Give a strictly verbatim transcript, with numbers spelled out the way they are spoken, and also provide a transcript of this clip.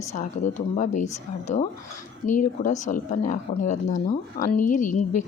ಸಾಕಿದು, ತುಂಬ ಬೇಯಿಸಬಾರ್ದು. ನೀರು ಕೂಡ ಸ್ವಲ್ಪನೇ ಹಾಕ್ಕೊಂಡಿರೋದು ನಾನು. ಆ ನೀರು ಇಂಗಬೇಕು.